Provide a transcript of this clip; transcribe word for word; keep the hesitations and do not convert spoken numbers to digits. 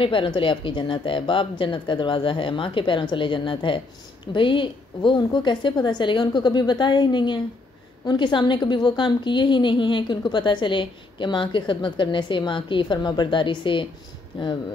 पैरों तले आपकी जन्नत है, बाप जन्नत का दरवाज़ा है, माँ के पैरों तले जन्नत है। भाई वो उनको कैसे पता चलेगा? उनको कभी बताया ही नहीं है, उनके सामने कभी वो काम किए ही नहीं हैं कि उनको पता चले कि माँ की खिदमत करने से, माँ की फर्मा बरदारी से।